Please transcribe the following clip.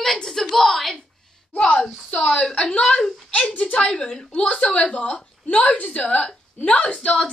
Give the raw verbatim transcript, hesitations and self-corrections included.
Meant to survive. Right, so, and no entertainment whatsoever, no dessert, no star.